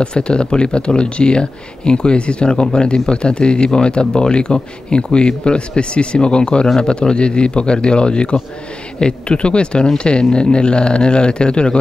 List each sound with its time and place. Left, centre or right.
0.0 s speech: left